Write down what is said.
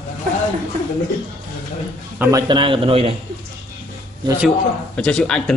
អាមិនតាណាក៏តនុយដែរយកជុអាច។